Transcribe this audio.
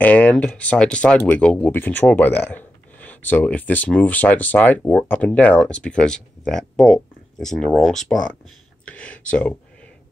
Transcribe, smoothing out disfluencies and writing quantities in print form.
And side-to-side wiggle will be controlled by that. So if this moves side to side or up and down, it's because that bolt is in the wrong spot. So